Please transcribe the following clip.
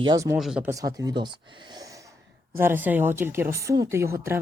Я зможу записати відос. Зараз я його тільки розсунути, його треба.